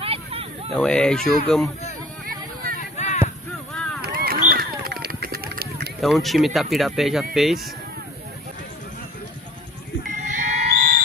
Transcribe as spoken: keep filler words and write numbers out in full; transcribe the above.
Então é jogo. Então o time Tapirapé já fez.